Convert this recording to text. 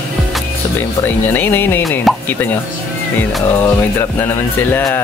Sabay yung fry niya. Ayun, ayun, ayun, ayun. Kita nyo? Ayun, oh, may drop na naman sila.